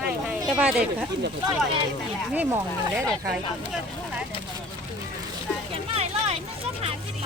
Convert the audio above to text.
แต่ว่าเด็ก นี่มองอยู่แล้วเด็กขาย เขียนหน่อยร้อยนึงก็หาสิบ